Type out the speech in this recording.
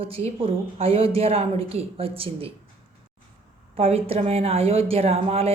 చీపురు అయోధ్యరాముడికి వచ్చింది. పవిత్రమైన అయోధ్య రామాలయ.